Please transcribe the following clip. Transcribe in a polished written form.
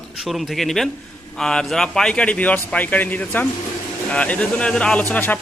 Showroom থেকে নেবেন। আর যারা পাইকারি ভিউয়ার্স, পাইকারি নিতে চান, এদের জন্য এদের আলোচনা।